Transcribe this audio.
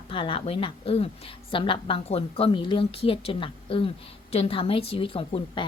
ภาระไว้หนักอึ้งสำหรับบางคนก็มีเรื่องเครียดจนหนักอึ้งจนทำให้ชีวิตของคุณแปร